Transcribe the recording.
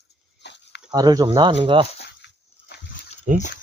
알을 좀 낳았는가? 응?